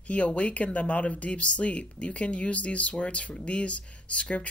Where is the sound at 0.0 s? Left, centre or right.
Left.